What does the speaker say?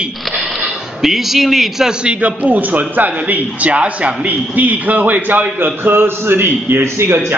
离心力，这是一个不存在的力，假想力。地科会教一个科氏力，也是一个假。